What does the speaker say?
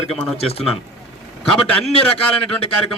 మనం చేస్తున్నాను. కాబట్టి అన్ని రకాలైనటువంటి కార్యక్రమాలు.